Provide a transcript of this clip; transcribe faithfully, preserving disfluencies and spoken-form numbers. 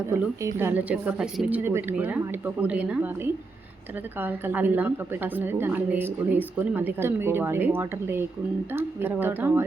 దాల్చిన చెక్క, పచ్చిమిర్చి, కొత్తిమీర, పుదీనా, తర్వాత అల్లం, పసుపు అన్నీ వేసుకొని మళ్ళీ కలుపుకోవాలి. వాటర్ లేకుండా. తర్వాత.